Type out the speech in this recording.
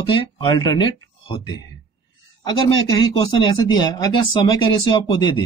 होते हैं, अल्टरनेट होते हैं। अगर मैं कहीं क्वेश्चन ऐसे दिया है, अगर समय का रेशियो आपको दे दे।